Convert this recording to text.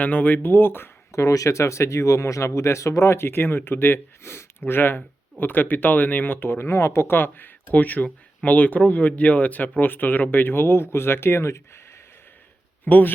Новий блок. Коротше, це все діло можна буде собрати і кинути туди вже откапіталений мотор. Ну, а поки хочу малою кров'ю відділитися, просто зробити головку, закинути. Бо вже